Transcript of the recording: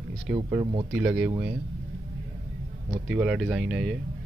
इसके ऊपर मोती लगे हुए हैं, मोती वाला डिज़ाइन है ये।